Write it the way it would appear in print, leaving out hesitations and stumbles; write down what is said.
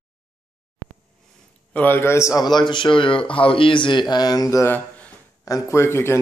Alright guys, I would like to show you how easy and quick you can